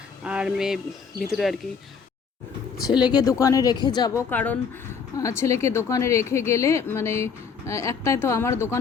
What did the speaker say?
আর মেয়ে ভিতরে আর কি। ছেলেকে দোকানে রেখে যাব, কারণ ছেলেকে দোকানে রেখে গেলে মানে একটাই তো আমার দোকান।